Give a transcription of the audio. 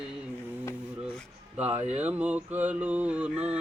उर दाय मोकलून.